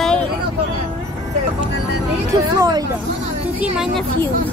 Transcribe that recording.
To Florida to see my nephew.